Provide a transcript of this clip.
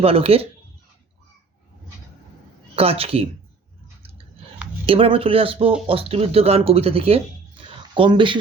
বালকের কাজ কি? এবার আমরা চলে আসবো অস্থিবিদ্ধ গান কবিতা থেকে কম বেশি।